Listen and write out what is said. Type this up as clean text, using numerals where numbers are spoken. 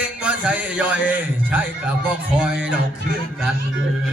งบ่ใส่ย่อย ชายก็บ่คอยดอกคือกัน